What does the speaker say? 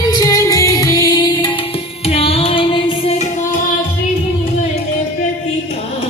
हे प्राण सखा त्रिभुवन प्रतिपालक.